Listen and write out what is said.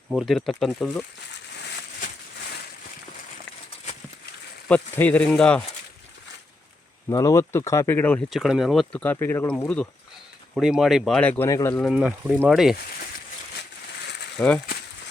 ಮುರಿದಿರ್ತಕ್ಕಂಥದ್ದು. 25ರಿಂದ 40 coffee ಗಿಡಗಳು, ಹೆಚ್ಚು ಕಡಿಮೆ 40 ಕಾಫಿ ಗಿಡಗಳು ಮುರಿದು ಹುಡಿ ಮಾಡಿ, ಬಾಳೆ ಗೊನೆಗಳನ್ನು ಹುಡಿ ಮಾಡಿ.